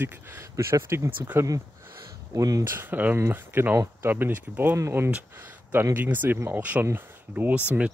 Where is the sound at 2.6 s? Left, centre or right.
Right.